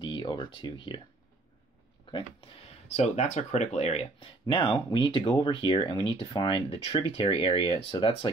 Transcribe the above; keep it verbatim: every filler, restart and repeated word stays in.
D over two here. Okay, so that's our critical area. Now we need to go over here and we need to find the tributary area. So that's like